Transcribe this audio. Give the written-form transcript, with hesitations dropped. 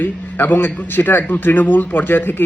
এবং সেটা একদম তৃণমূল পর্যায় থেকে।